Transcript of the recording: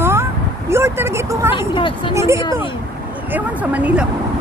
Pure talaga ito, ha? Saan Hindi ito. Ewan sa Manila.